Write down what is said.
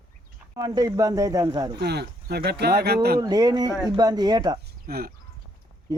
అంటే ఇబ్బంది అవుతుంది సార్. గట్ల మాకు లేని ఇబ్బంది ఏటా.